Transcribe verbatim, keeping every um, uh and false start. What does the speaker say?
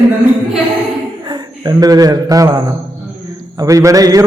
രണ്ടുപേരും ഇരട്ടാളാണ്. അപ്പൊ ഇവിടെ ഈ.